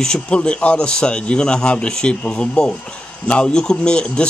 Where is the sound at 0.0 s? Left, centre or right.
Centre.